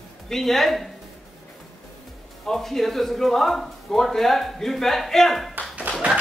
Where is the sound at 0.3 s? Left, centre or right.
Centre.